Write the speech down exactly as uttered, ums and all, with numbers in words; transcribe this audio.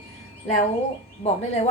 แล้วบอกได้เลยว่า